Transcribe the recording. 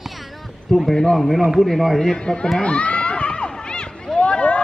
ทุ่มไปน้องไม่น้องพูดน้อยๆเฮ็ดพัฒนา